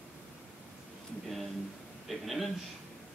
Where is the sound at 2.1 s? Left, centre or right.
Centre.